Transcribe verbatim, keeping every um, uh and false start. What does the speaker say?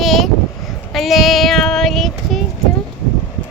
અને.